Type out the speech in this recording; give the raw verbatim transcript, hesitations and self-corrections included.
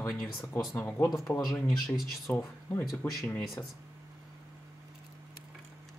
Високосного года в положении шесть часов, ну и текущий месяц.